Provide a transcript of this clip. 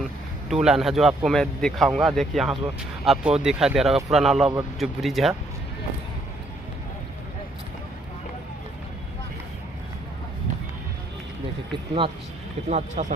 2 line है जो आपको मैं दिखाऊंगा। देखिए यहाँ से आपको दिखाई दे रहा होगा पुराना वाला जो ब्रिज है। देखिए कितना अच्छा सा।